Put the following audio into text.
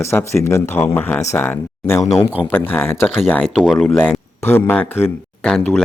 ทรัพย์สินเงินทองมหาศาล แนวโน้มของปัญหาจะขยายตัวรุนแรงเพิ่มมากขึ้น การดูแล